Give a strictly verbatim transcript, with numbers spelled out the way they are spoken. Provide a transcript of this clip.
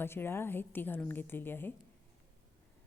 मुगाची डाळ आहे ती घालून घेतलेली आहे.